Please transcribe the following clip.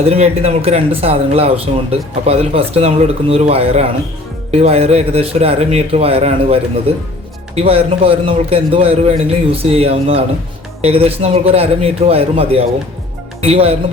അതിനുവേണ്ടി നമുക്ക് രണ്ട് സാധനങ്ങൾ ആവശ്യമുണ്ട്. അപ്പോൾ അതിൽ ഫസ്റ്റ് നമ്മൾ എടുക്കുന്ന ഒരു വയറാണ്. ഈ വയറ് ഏകദേശം ഒരു അര മീറ്റർ വയറാണ് വരുന്നത്. ഈ വയറിന് പകരം നമ്മൾക്ക് എന്ത് വയറ് വേണമെങ്കിലും യൂസ് ചെയ്യാവുന്നതാണ്. ഏകദേശം നമ്മൾക്കൊരു അര മീറ്റർ വയറ് മതിയാവും. ഈ വയറിന്.